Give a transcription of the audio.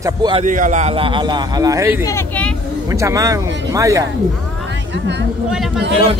Chapú, diga, a la Heidi. ¿De qué? Un chamán maya. Con